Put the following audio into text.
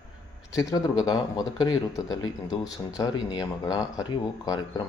ಚಿತ್ರದುರ್ಗದ ಮದಕರಿ ವೃತ್ತದಲ್ಲಿ ಇಂದು ಸಂಚಾರಿ ನಿಯಮಗಳ ಅರಿವು ಕಾರ್ಯಕ್ರಮ.